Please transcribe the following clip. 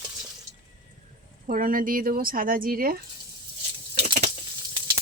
ফোড়নে দিয়ে দেবো সাদা জিরে।